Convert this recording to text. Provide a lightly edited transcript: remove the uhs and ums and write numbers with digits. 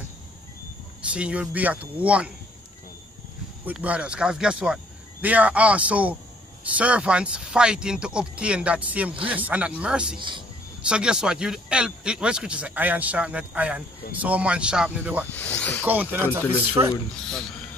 See, you'll be at one with brothers. Because guess what? They are also servants fighting to obtain that same grace and that mercy. So guess what? You'd help. What scripture say? Iron sharpeneth iron. So man sharpeneth the what? The countenance of his friend.